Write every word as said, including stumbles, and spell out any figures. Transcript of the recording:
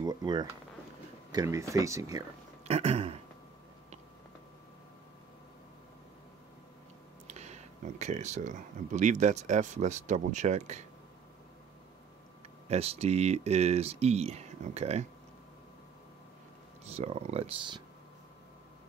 What we're gonna be facing here. Okay, so I believe that's F. Let's double check. S D is E. Okay. So let's